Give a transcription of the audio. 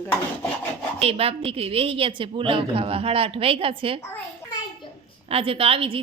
એ બાપ દીકરી બેહી ગયા છે પુલાવ ખાવા. 8:30 વાગ્યા છે. આજે તો આવી જ.